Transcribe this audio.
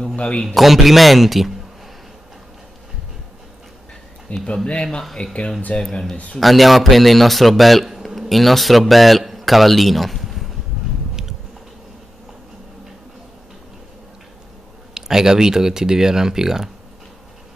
Lunga vita. Complimenti. Il problema è che non serve a nessuno. Andiamo a prendere il nostro bel cavallino. Hai capito che ti devi arrampicare?